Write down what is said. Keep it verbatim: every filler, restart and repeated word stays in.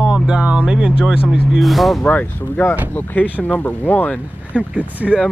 Calm down, maybe enjoy some of these views. All right, so we got location number one. You can see the M.